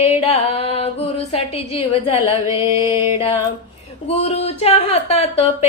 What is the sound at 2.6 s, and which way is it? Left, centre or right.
Music, centre.